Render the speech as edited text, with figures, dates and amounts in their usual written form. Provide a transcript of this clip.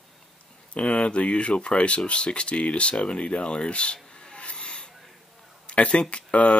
The usual price of $60 to $70. I think